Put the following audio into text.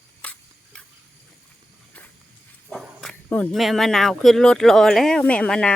นู่นแม่มะนาวขึ้นรถรอแล้วแม่มะนาว